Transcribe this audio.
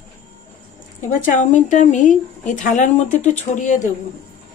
এবার চাউমিনটা আমি এই থালার মধ্যে একটু ছড়িয়ে দেব।